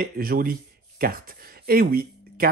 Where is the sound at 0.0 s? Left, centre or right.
Right.